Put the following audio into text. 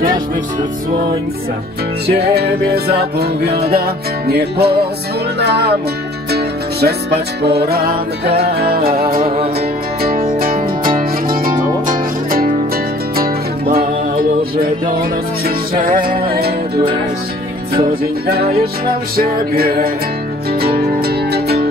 Każdy wschód słońca Ciebie zapowiada, nie pozwól nam przespać poranka. Mało, że do nas przyszedłeś, co dzień dajesz nam siebie.